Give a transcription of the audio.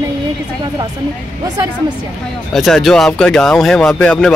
नहीं है, किसी के पास राशन नहीं, बहुत सारी समस्या है। अच्छा, जो आपका गांव है वहाँ पे आपने।